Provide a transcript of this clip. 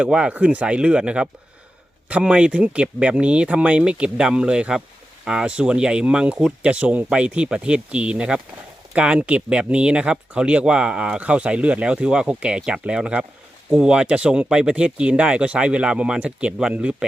กว่าขึ้นสายเลือดนะครับ ทำไมถึงเก็บแบบนี้ทำไมไม่เก็บดำเลยครับ ส่วนใหญ่มังคุดจะส่งไปที่ประเทศจีนนะครับ การเก็บแบบนี้นะครับเขาเรียกว่าเข้าสายเลือดแล้วถือว่าเขาแก่จัดแล้วนะครับกลัวจะส่งไปประเทศจีนได้ก็ใช้เวลาประมาณสัก7วันหรือ